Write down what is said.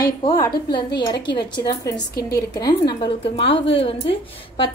இப்போது அடுப்புலேருந்து இறக்கி வச்சு தான் ஃப்ரெண்ட்ஸ் கிண்டி இருக்கிறேன். நம்மளுக்கு மாவு வந்து 10